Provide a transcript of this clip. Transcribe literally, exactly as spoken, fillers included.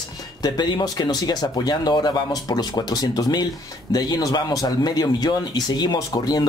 Te pedimos que nos sigas apoyando. Ahora vamos por los cuatrocientos mil, de allí nos vamos al medio millón y seguimos corriendo.